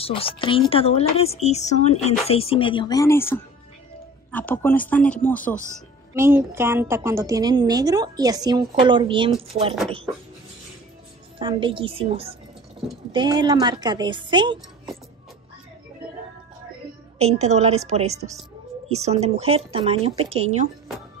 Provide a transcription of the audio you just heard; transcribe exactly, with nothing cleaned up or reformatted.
Sus treinta dólares y son en seis y medio. Vean eso. ¿A poco no están hermosos? Me encanta cuando tienen negro y así un color bien fuerte. Están bellísimos. De la marca D C. veinte dólares por estos. Y son de mujer, tamaño pequeño.